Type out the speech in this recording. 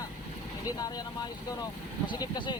Hindi na area na maayos doon, oh. Masikip kasi.